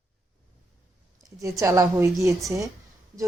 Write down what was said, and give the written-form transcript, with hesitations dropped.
যে চালা হয়ে গিয়েছে।